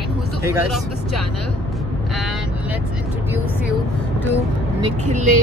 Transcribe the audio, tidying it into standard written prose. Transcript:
Who's the owner of this channel, and let's introduce you to Nikhilesh.